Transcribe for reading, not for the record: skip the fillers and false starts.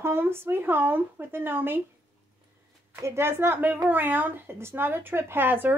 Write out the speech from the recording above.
Home sweet home with the Nome. It does not move around. It's not a trip hazard.